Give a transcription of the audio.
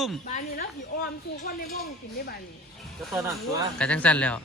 ม บานนี้แล้วสิออมสู่คนในวงกินได้บานนี้ ก็ตอนนั้นตัว ก็จังซั่นแล้ว